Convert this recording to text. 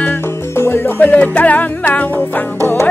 Wolo kolo tala mba ufango.